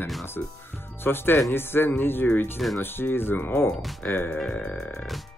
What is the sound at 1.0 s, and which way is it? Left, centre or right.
Speech, left.